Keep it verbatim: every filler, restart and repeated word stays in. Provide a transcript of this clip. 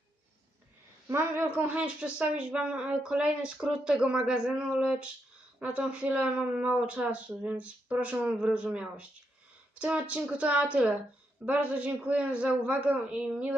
Mam wielką chęć przedstawić Wam e, kolejny skrót tego magazynu, lecz na tą chwilę mam mało czasu, więc proszę o wyrozumiałość. W tym odcinku to na tyle. Bardzo dziękuję za uwagę i miłego.